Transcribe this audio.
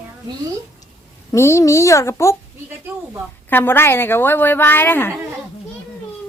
มี มีหยอดกระปุก มีกระจู้บ่ คันบ่ได้นี่ก็โวยวายวายนะฮะ